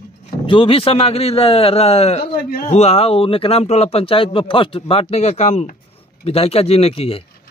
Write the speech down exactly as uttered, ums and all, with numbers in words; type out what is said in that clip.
जो भी सामग्री र, र, हुआ वो नेकनाम टोला पंचायत में फर्स्ट बांटने का काम विधायिका जी ने की है।